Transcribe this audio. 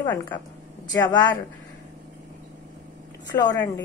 1 cup jowar floor అండి.